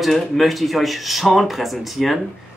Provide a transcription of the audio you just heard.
Heute möchte ich euch Sean präsentieren.